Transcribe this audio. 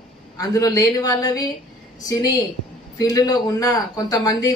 అందులో లేని వాళ్ళవి, సినీ ఫీల్డ్లో ఉన్న కొంతమంది.